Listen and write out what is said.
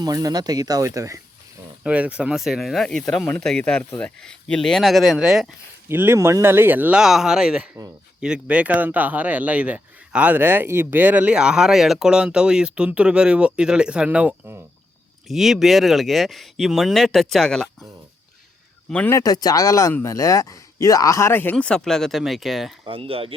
ಮಣ್ಣನ್ನು ತೆಗಿತಾ ಹೋಯ್ತವೆ ನೋಡಿ. ಅದಕ್ಕೆ ಸಮಸ್ಯೆ ಏನಿದೆ, ಈ ಥರ ಮಣ್ಣು ತೆಗಿತಾ ಇರ್ತದೆ. ಇಲ್ಲಿ ಏನಾಗಿದೆ ಅಂದರೆ, ಇಲ್ಲಿ ಮಣ್ಣಲ್ಲಿ ಎಲ್ಲ ಆಹಾರ ಇದೆ, ಇದಕ್ಕೆ ಬೇಕಾದಂಥ ಆಹಾರ ಎಲ್ಲ ಇದೆ. ಆದರೆ ಈ ಬೇರಲ್ಲಿ ಆಹಾರ ಎಳ್ಕೊಳ್ಳೋ ಅಂಥವು ಈ ತುಂತುರು ಬೇರು ಇವು, ಇದರಲ್ಲಿ ಸಣ್ಣವು. ಈ ಬೇರುಗಳಿಗೆ ಈ ಮಣ್ಣೇ ಟಚ್ ಆಗಲ್ಲ. ಮಣ್ಣೇ ಟಚ್ ಆಗಲ್ಲ ಅಂದಮೇಲೆ ಇದು ಆಹಾರ ಹೆಂಗೆ ಸಪ್ಲೈ ಆಗುತ್ತೆ ಮೇಕೆ? ಹಂಗಾಗಿ.